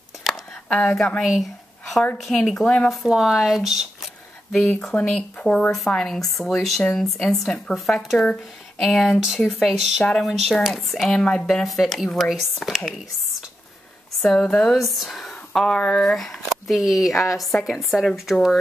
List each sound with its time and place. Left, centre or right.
0.3 s a sound: centre
0.7 s a woman's voice: centre
1.2 s a sound: centre
2.5 s speech: centre
2.9 s speech: centre
11.1 s speech: centre
11.4 s speech: centre
14.2 s speech: centre